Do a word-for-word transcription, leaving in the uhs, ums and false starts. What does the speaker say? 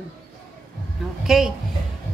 Okay.